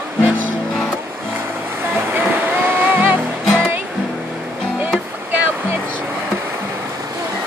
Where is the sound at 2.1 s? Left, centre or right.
Right.